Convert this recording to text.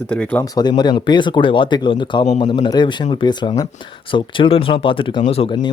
தெரிவிக்கலாம். ஸோ அதே மாதிரி அங்கே பேசக்கூடிய வார்த்தைகள் வந்து காமம் அந்த மாதிரி நிறைய விஷயங்கள் பேசுகிறாங்க. ஸோ சில்ட்ரன்ஸ்லாம் பார்த்துட்டு இருக்காங்க. ஸோ கண்ணியம்.